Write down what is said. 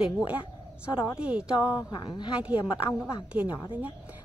Để nguội á. Sau đó thì cho khoảng 2 thìa mật ong nữa vào, thìa nhỏ thôi nhé.